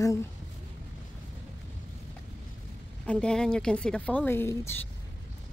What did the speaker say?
And then you can see the foliage.